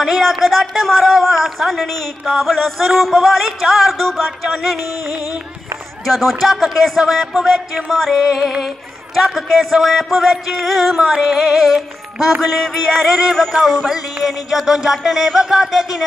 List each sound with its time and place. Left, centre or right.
0.0 s music: centre
2.9 s music: centre
11.0 s music: centre